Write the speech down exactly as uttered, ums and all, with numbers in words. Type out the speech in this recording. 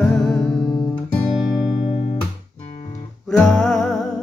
รัก